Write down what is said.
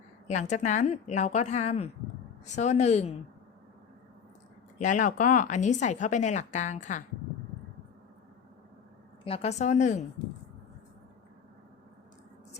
หลังจากนั้นเราก็ทำโซ่หนึ่ง แล้วเราก็อันนี้ใส่เข้าไปในหลักกลางค่ะ แล้วก็โซ่หนึ่ง